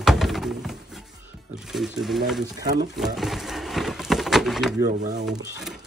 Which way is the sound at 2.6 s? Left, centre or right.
Centre.